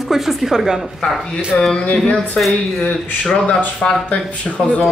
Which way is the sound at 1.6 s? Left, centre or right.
Centre.